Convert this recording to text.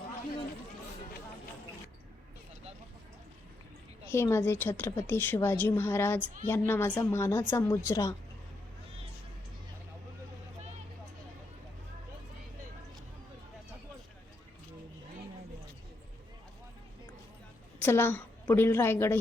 हे माझे छत्रपती शिवाजी महाराज यांना माझा मानाचा मुजरा. चला, पुढील रायगड.